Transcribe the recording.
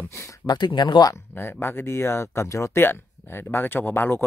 Bác thích ngắn gọn, đấy, bác cứ đi cầm cho nó tiện. Đấy, bác cứ cho vào ba lô con.